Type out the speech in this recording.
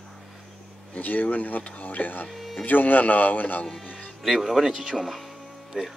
Njyewe niho twahuriye hano. Ibyo umwana wawe ntabwo mbizi. Reba, urabona iki cyuma? Reba.